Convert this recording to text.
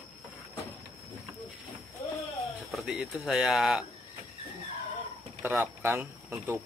Seperti itu saya terapkan untuk